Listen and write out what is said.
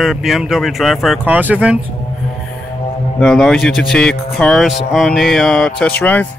BMW Drive for a Cause event that allows you to take cars on a test drive.